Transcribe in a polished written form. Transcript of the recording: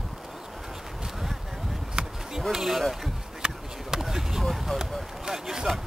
Where's Lena? You suck.